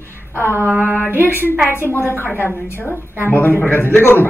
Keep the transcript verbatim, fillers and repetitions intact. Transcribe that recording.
Direction part चाहिँ मदन खड्का हुनुहुन्छ। मदन खड्काजीले गर्नु।